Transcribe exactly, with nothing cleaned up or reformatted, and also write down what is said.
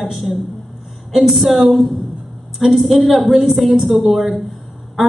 And so I just ended up really saying to the Lord, all